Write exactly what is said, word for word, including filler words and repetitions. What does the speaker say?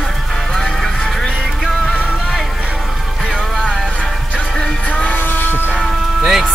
Like a streak of light, he arrives just in time. Thanks.